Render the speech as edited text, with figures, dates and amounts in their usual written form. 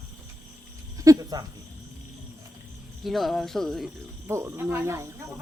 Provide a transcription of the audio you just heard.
เกือบ 3 ปี กินหน่อยว่าซื้อโบดหน่วยใหญ่